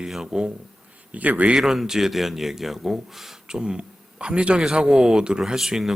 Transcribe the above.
하고 이게 왜 이런지에 대한 얘기하고 좀 합리적인 사고들을 할 수 있는.